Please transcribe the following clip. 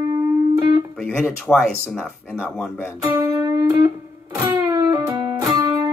But you hit it twice in that one bend.